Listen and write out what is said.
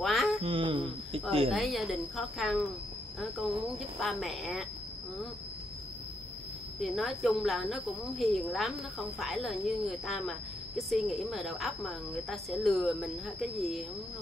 Quá. Ừ, ít tiền. Thấy gia đình khó khăn, con muốn giúp ba mẹ. Ừ. Thì nói chung là nó cũng hiền lắm, nó không phải là như người ta mà cái suy nghĩ mà đầu óc mà người ta sẽ lừa mình hay cái gì không.